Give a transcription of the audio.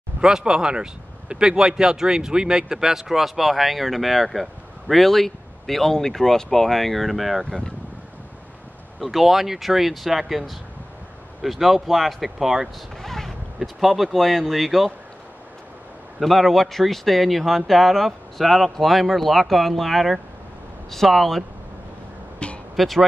Crossbow hunters, at Big Whitetail Dreams, we make the best crossbow hanger in America. Really, the only crossbow hanger in America. It'll go on your tree in seconds. There's no plastic parts. It's public land legal. No matter what tree stand you hunt out of, saddle climber, lock-on ladder, solid. Fits right.